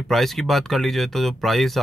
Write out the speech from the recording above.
Price की बात कर लीजिए तो जो प्राइस।